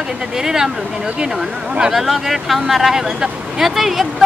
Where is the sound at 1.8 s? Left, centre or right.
Centre.